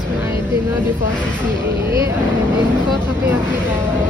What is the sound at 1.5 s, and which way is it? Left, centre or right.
Speech, centre.